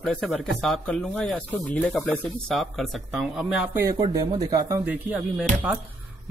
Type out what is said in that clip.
कपड़े से भर के साफ कर लूंगा या इसको गीले कपड़े से भी साफ कर सकता हूं। अब मैं आपको एक और डेमो दिखाता हूं। देखिए अभी मेरे पास